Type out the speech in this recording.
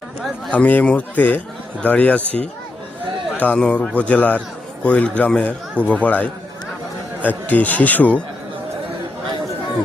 আমি এই মুহূর্তে দাঁড়িয়ে আছি তানোর উপজেলার কোইল গ্রামের পূর্বপাড়ায়। একটি শিশু।